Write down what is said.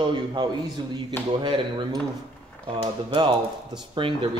Show you how easily you can go ahead and remove the valve, the spring, the